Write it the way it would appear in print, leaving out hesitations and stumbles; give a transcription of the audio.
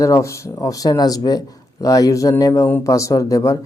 Option আসবে user name এবং password দেবার।